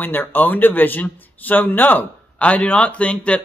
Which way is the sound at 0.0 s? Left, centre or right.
Left.